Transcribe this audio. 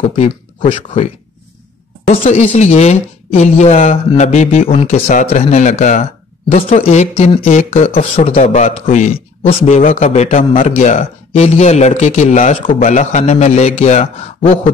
कुपी खुश्क हुई। दोस्तों, इसलिए एलिय्याह नबी भी उनके साथ रहने लगा। दोस्तों, एक दिन एक अफसुर्दा बात हुई। उस बेवा का बेटा मर गया। एलिय्याह लड़के की लाश को बालाखाने में ले गया। वो।